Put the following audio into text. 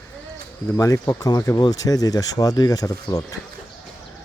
কিন্তু মালিক পক্ষ আমাকে বলছে যে এটা 2.25 কাঠার প্লট।